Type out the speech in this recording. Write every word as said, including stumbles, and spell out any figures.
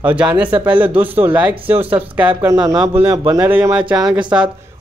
और जाने से पहले दोस्तों लाइक से और सब्सक्राइब करना ना भूलें। बने रहिए हमारे चैनल के साथ।